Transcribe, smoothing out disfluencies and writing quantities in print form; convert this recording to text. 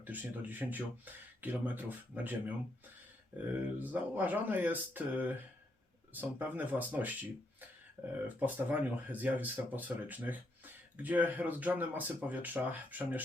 Praktycznie do 10 km nad ziemią. Zauważane są pewne własności w powstawaniu zjawisk troposferycznych, gdzie rozgrzane masy powietrza przemieszczają.